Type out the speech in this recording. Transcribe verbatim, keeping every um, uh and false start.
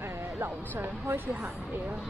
誒樓上開始行起啦。